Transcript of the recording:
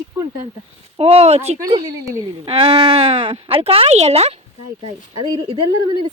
ಚಿಕ್ಕುಂಟ ಅಂತ. ಓ, ಚಿಕ್ಕ. ಇಲ್ಲಿ, ಇಲ್ಲಿ, ಇಲ್ಲಿ, ಇಲ್ಲಿ, ಇಲ್ಲಿ. ಅದು ಕಾಯಿ ಅಲ್ಲ? ಕಾಯಿ ಕಾಯಿ ಅದೇ ಇದೆಲ್ಲರ ಮನೇಲಿ.